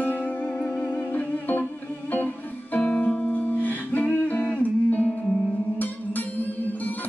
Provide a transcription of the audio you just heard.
(no speech)